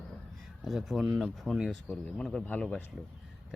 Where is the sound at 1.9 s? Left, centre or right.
Centre.